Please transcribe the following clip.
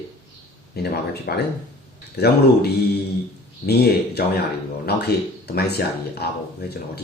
မင်းတစ်ပါးပဲဖြစ်ပါတယ်။ဒါကြောင့်မလို့ဒီမင်းရဲ့အကြောင်းအရာတွေကိုတော့နောက်ခေတ်သမိုင်းဆရာတွေရဲ့အားပေါ်ပဲကျွန်တော်အဓိ